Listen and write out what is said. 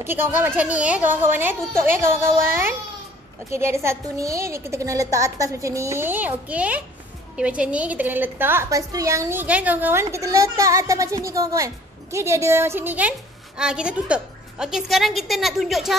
Okey kawan-kawan, macam ni eh kawan-kawan eh, tutup eh kawan-kawan. Okey, dia ada satu ni, kita kena letak atas macam ni. Okey. Okey, macam ni kita kena letak. Lepas tu yang ni kan kawan-kawan, kita letak atas macam ni kawan-kawan. Okey, dia ada macam ni kan. Ah, kita tutup. Okey, sekarang kita nak tunjuk cara.